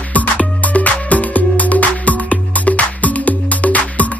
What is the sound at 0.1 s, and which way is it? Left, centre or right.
Music, left.